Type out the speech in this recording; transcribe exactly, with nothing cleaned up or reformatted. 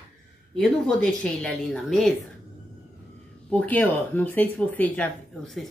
Eu não vou deixar ele ali na mesa, porque, ó, não sei se vocês já, vocês